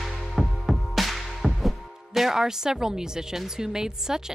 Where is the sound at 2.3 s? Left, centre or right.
Centre.